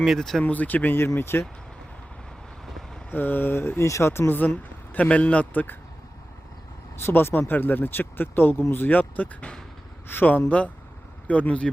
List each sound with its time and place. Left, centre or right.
0.2 s speech: centre
0.4 s speech: left
0.9 s speech: left
2.6 s vehicle: centre
3.1 s speech: left
6.9 s speech: left